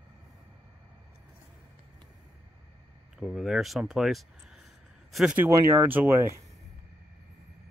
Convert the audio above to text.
Over there someplace. 51 yards away.